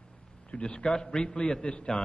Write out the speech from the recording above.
To discuss briefly at this time.